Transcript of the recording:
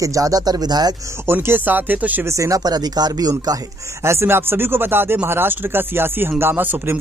के ज्यादातर विधायक उनके साथ है, तो शिवसेना पर अधिकार भी उनका है। ऐसे में आप सभी को बता दें, महाराष्ट्र का सियासी हंगामा सुप्रीम।